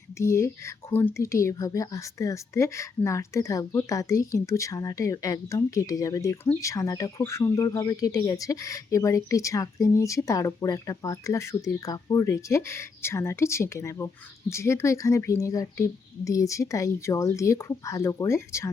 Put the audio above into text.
দিয়ে খুন্তিটি এভাবে আস্তে আস্তে নাড়তে থাকবো, তাতেই কিন্তু ছানাটা একদম কেটে যাবে। দেখুন, ছানাটা খুব সুন্দরভাবে কেটে গেছে। এবার একটি ছাঁকনি নিয়েছি, তার উপর একটা পাতলা সুতির কাপড় রেখে ছানাটি ছেঁকে নেব। যেহেতু এখানে ভিনেগারটি দিয়েছি, তাই জল দিয়ে খুব ভালো করে ছানা।